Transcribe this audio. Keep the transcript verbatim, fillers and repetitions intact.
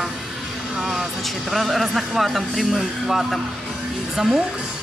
Значит, разнохватом, прямым хватом и в замок.